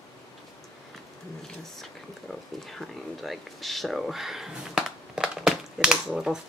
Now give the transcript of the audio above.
And then this can go behind like so. It is a little